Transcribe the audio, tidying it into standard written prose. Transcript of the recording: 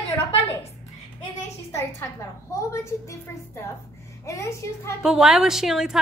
Nopales. And then she started talking about a whole bunch of different stuff. And then she was talking. But why was she only talking?